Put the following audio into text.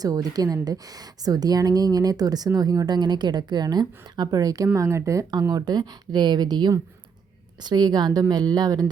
ചോദിക്കുന്നുണ്ട്. ശ്രുതിയാണെങ്കിൽ ഇങ്ങനെ തുറച്ച് നോക്കിക്കൊണ്ട് അങ്ങനെ കിടക്കുകയാണ്. അപ്പോഴേക്കും അങ്ങോട്ട് രേവതിയും ശ്രീകാന്തും എല്ലാവരും.